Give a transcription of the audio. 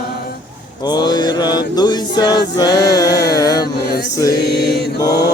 Ой, радуйся, земле, син.